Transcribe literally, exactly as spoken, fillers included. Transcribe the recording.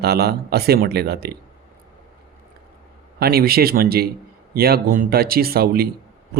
आला असे म्हटले जाते. आणि विशेष म्हणजे या घुमटाची सावली.